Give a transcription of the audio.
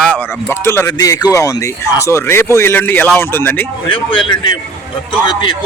భక్తుల రద్దీ ఎక్కువగా ఉంది. సో రేపు ఎల్లుండి ఎలా ఉంటుందండి? రేపు ఎల్లుండి భక్తుల రద్దీ ఎక్కువ.